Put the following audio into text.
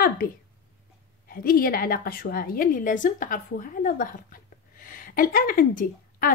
AB. هذه هي العلاقة الشعاعية اللي لازم تعرفوها على ظهر قلب. الآن عندي.